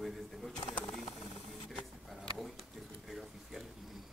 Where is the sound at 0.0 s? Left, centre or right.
Centre.